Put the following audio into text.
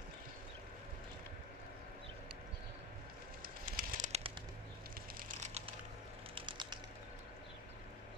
(no speech)